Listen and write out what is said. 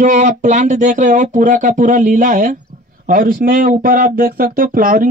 जो आप प्लांट देख रहे हो पूरा का पूरा लीला है और इसमें ऊपर आप देख सकते हो फ्लावरिंग।